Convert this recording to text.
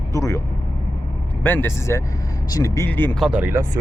Duruyor. Ben de size şimdi bildiğim kadarıyla.